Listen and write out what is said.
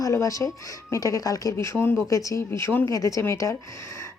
ভালোবাসে। মেয়েটাকে কালকের ভীষণ বকেছি, ভীষণ কেঁদেছে মেয়েটার।